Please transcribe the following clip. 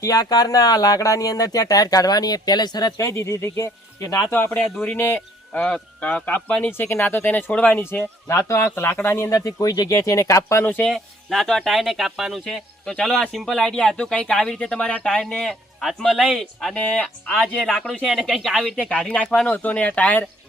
આકારના લાકડાની અંદરથી આ ટાયર કાઢવાની એ પહેલે શરત કહી દીધી હતી કે ના તો આપણે આ દોરીને કાપવાની છે કે ના તો તેને છોડવાની છે, ના તો આ લાકડાની અંદરથી કોઈ જગ્યાએથી એને કાપવાનું છે, ના તો આ ટાયરને કાપવાનું છે. તો ચલો, આ સિમ્પલ આઈડિયા હતું. કંઈક આવી રીતે તમારે આ ટાયરને હાથમાં લઈ અને આ જે લાકડું છે એને કંઈક આવી રીતે કાઢી નાખવાનું હતું અને આ ટાયર.